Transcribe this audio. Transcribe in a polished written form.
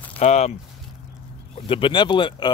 The benevolent